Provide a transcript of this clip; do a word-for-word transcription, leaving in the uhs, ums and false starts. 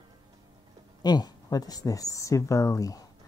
Eh, what is this? Civili.